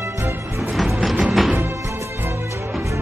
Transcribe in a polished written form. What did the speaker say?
(no speech)